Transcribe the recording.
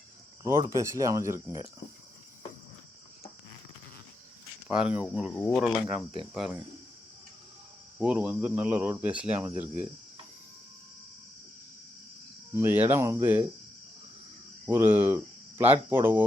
Road பேஸ்லேயே அமைஞ்சிருக்குங்க. பாருங்கள், உங்களுக்கு ஊரெல்லாம் காமிப்பேன் பாருங்கள். ஊர் வந்து நல்ல ரோடு பேஸ்லேயே அமைஞ்சிருக்கு. இந்த இடம் வந்து ஒரு பிளாட் போடவோ.